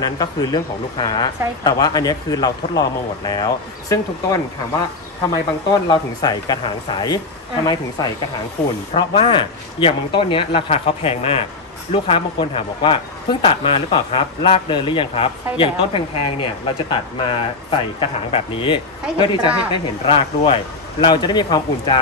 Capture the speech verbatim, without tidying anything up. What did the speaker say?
นั้นก็คือเรื่องของลูกค้า ใช่ค่ะ แต่ว่าอันนี้คือเราทดลองมาหมดแล้ว ซึ่งทุกต้นถามว่าทำไมบางต้นเราถึงใส่กระถางใสทำไมถึงใส่กระถางขุ่นเพราะว่าอย่างบางต้นเนี้ยราคาเขาแพงมาก ลูกค้าบางคนถามบอกว่าเพิ่งตัดมาหรือเปล่าครับรากเดินหรือยังครับ ใช่แล้ว อย่างต้นแพงๆเนี่ยเราจะตัดมาใส่กระถางแบบนี้ ให้เห็น เพื่อที่จะให้ ราก ได้เห็นรากด้วย เราจะได้มีความอุ่นใจ